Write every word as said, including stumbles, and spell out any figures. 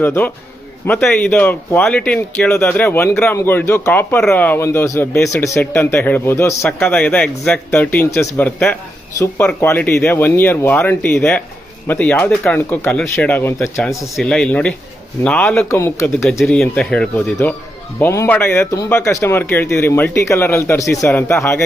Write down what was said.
ಇರೋದು. ಮತ್ತೆ ಇದು ಕ್ವಾಲಿಟಿನ ಕೇಳೋದಾದ್ರೆ one gram gold copper ಒಂದು ಬೇಸ್ಡ್ ಸೆಟ್ ಅಂತ ಹೇಳ್ಬೋದು. ಸಕ್ಕದಾಗಿದೆ. Exact thirty inches ಬರುತ್ತೆ. ಸೂಪರ್ ಕ್ವಾಲಿಟಿ ಇದೆ. One year warranty ಇದೆ. ಮತ್ತು ಯಾವುದೇ ಕಾರಣಕ್ಕೂ ಕಲರ್ ಶೇಡ್ ಆಗುವಂಥ ಚಾನ್ಸಸ್ ಇಲ್ಲ. ಇಲ್ಲಿ ನೋಡಿ, ನಾಲ್ಕು ಮುಖದ ಗಜರಿ ಅಂತ ಹೇಳ್ಬೋದು. ಇದು ಬೊಂಬಾಟಾಗಿದೆ. ತುಂಬ ಕಸ್ಟಮರ್ ಕೇಳ್ತಿದ್ರಿ, ಮಲ್ಟಿ ಕಲರಲ್ಲಿ ತರಿಸಿ ಸರ್ ಅಂತ. ಹಾಗಾಗಿ.